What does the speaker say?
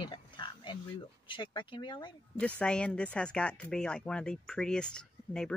At the time, and we will check back in with y'all later. Just saying, this has got to be like one of the prettiest neighborhoods.